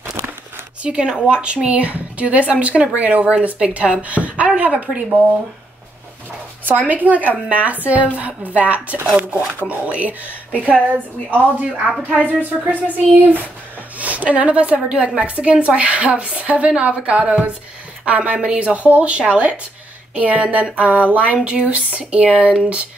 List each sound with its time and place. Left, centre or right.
0.8 s a woman's voice: right
6.9 s a woman's voice: right
22.5 s speech: centre